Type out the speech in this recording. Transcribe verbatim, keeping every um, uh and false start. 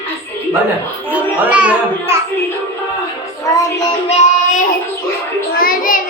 ಬನ್ನಿ.